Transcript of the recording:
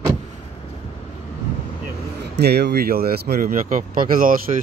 Не, я увидел, да, я смотрю, мне показалось, что.